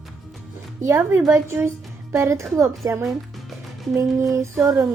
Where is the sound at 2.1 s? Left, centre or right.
Right.